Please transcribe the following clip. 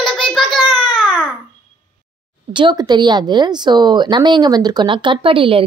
போய் பார்க்கலாம். ஜோக்கு தெரியாது. ஸோ நம்ம எங்கே வந்திருக்கோம்னா காட்பாடியில்.